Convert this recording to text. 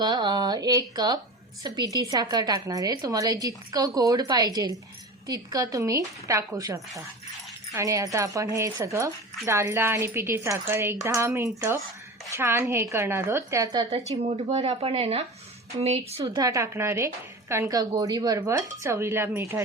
1 cup पिठी साखर टाकणार आहे. तुम्हाला जितकं गोड पाहिजे तितकं तुम्ही टाकू शकता. आणि आता आपण हे सगळं डालडा आणि पिठी साखर एक 10 मिनटं छान हे करणार आहोत. त्यात आता चिमूटभर आपण आहे ना मीठसुद्धा टाकणार आहे, कारण का गोडीबरोबर चवीला मीठ.